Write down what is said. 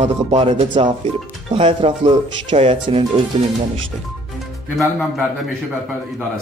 Barədə cavab verib. Daha ətraflı şikayətçinin öz dilindən eşidək. Deməli, mən Bərdə Meşə Bərpa İdarəsi.